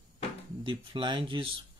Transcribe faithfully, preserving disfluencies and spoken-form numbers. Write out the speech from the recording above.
The flange is